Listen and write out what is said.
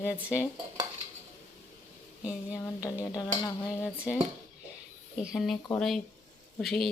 গেছে। এই যে আমার ডালিয়াটা রান্না হয়ে গেছে। এখানে কড়াই বসিয়ে।